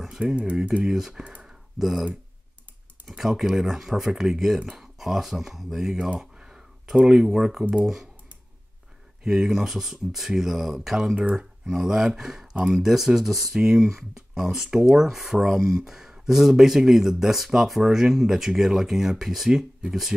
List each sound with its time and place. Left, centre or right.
0.2 s speech: right
0.8 s speech: centre
1.4 s a sound: centre
3.1 s speech: centre
6.1 s clicking: centre
7.2 s speech: centre
9.2 s speech: centre